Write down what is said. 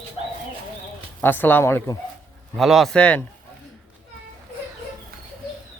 আসসালামু আলাইকুম, ভালো আছেন?